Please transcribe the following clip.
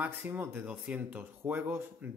Máximo de 200 juegos.